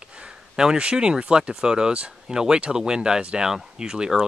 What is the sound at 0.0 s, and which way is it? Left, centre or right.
Speech, right.